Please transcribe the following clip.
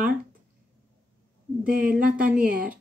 De La Tanière.